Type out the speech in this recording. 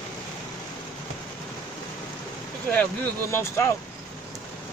You could have used a little more salt.